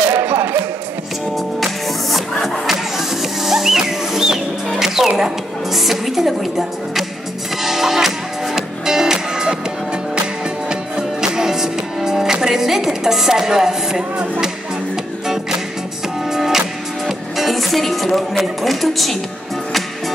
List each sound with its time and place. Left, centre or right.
0.1 s a sound: right
1.6 s music: centre
10.7 s music: centre
15.2 s music: centre